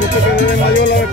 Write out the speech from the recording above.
Usted que desmayó la vez.